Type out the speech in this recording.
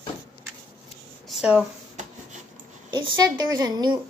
So, it said there was a new